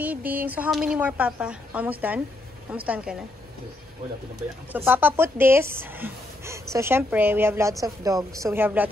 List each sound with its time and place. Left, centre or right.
0.0 s speech: centre
4.4 s speech: centre